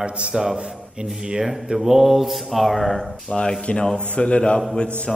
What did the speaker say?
Art stuff in here. The walls are like, you know, filled up with